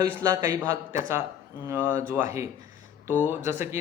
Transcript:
28ला काही भाग त्याचा जो आहे तो जसं की.